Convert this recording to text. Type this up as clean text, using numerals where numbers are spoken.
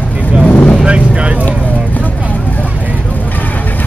Thanks, guys.